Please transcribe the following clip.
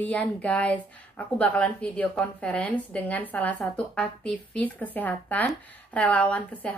Guys, aku bakalan video conference dengan salah satu aktivis kesehatan, relawan kesehatan.